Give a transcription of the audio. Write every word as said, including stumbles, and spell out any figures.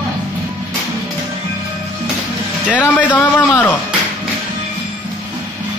જયરામભાઈ, તમે પણ મારો.